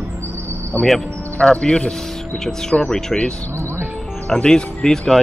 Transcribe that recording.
And we have arbutus, which are strawberry trees. All right. And these guys